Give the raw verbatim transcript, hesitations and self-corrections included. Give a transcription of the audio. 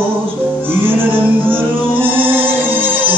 Y en el embrujo.